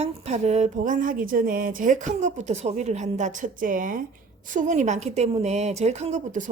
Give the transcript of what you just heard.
양파를 보관하기 전에 제일 큰 것부터 소비를 한다. 첫째, 수분이 많기 때문에 제일 큰 것부터.